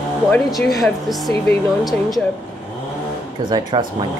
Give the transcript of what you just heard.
Why did you have the CV19 jab? Because I trust my